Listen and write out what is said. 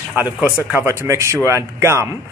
And of course a cover to make sure, and gum.